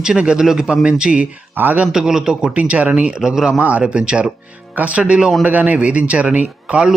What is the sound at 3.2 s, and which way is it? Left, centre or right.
Speech, centre.